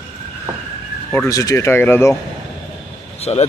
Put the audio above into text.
Hotel situate ಆಗಿರೋದು. So.